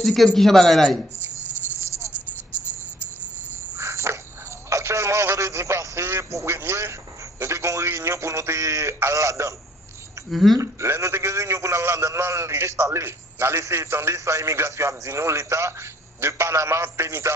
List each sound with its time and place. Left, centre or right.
0.0 s a man's voice: centre
1.8 s a sound: right
3.7 s cricket: right
4.6 s a sound: right
6.6 s a man's voice: right
10.3 s a man's voice: centre
10.6 s a man's voice: right